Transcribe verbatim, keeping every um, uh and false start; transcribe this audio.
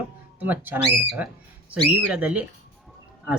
ತುಂಬ ಚೆನ್ನಾಗಿರ್ತವೆ. ಸೊ ಈ ವಿಡಿಯೋದಲ್ಲಿ.